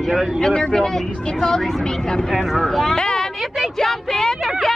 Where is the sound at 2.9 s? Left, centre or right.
Left.